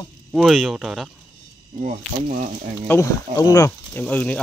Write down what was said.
Ui vô trời đất. Ông đâu? Em ư đi.